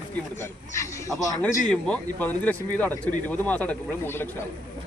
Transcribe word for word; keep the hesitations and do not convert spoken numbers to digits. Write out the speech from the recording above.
Scheme എടുക്കാനും. അപ്പോൾ അങ്ങനെ ചെയ്യുമ്പോൾ ഈ പതിനഞ്ച് ലക്ഷം വീതം അടച്ചൊരു ഇരുപത് മാസം അടക്കുമ്പോൾ മൂന്ന് ലക്ഷം ആവും.